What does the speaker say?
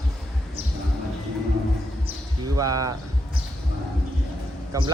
ถือว่า